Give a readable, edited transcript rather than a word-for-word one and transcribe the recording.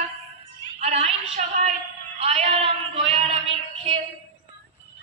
আর আইনসভায় আয়ারাম গয়ারামের খেল।